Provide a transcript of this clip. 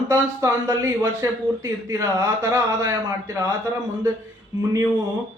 ಸ್ಥಾನದಲ್ಲಿ ಈ ವರ್ಷ ಪೂರ್ತಿ ಇರ್ತೀರಾ, ಆ ಥರ ಆದಾಯ ಮಾಡ್ತೀರಾ, ಆ ಥರ ಮುಂದೆ ನೀವು.